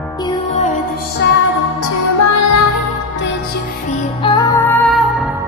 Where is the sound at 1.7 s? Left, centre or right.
Left.